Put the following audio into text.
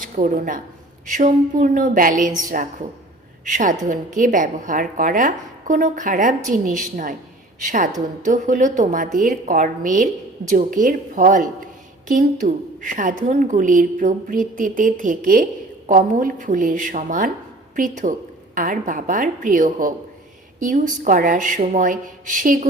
করো না, সম্পূর্ণ ব্যালেন্স রাখো। সাধনকে ব্যবহার করা কোনো খারাপ জিনিস নয়। সাধন তো হলো তোমাদের কর্মের যোগের ফল, কিন্তু সাধনগুলির প্রবৃত্তিতে থেকে কমল ফুলের সমান পৃথক আর বাবার প্রিয় হোক। ইউজ করার সময় সেগুলো।